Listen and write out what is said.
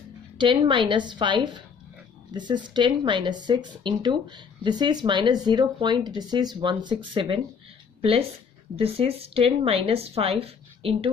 10 minus 5, this is 10 minus 6 into this is minus 0 point, this is 167 plus this is 10 minus 5 into.